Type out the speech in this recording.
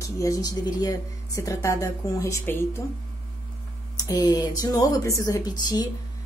Que a gente deveria ser tratada com respeito. De novo, eu preciso repetir.